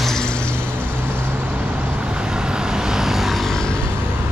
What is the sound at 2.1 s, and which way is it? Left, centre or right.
Vehicle, right.